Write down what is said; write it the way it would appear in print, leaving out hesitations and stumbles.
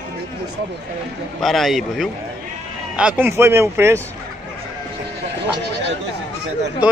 Paraíba, viu? Ah, como foi mesmo o preço?